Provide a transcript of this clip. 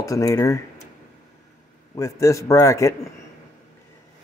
Alternator with this bracket.